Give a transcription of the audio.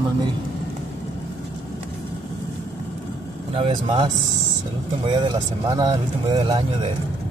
Mire. Una vez más, el último día de la semana, el último día del año de